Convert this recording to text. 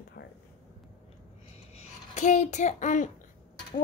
Part. Okay, to.